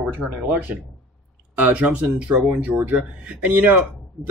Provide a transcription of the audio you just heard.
Overturn the election. Trump's in trouble in Georgia. And, you know,